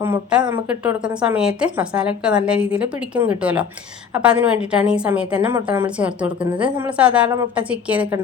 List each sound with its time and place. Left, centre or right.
0.0 s a woman's voice: centre